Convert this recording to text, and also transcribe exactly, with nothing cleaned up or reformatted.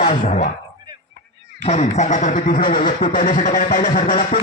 पाच धावा. सॉरी, संघातर्फे तिसरं वैयक्तिक पहिल्या षटकाने पहिल्या षटकाला.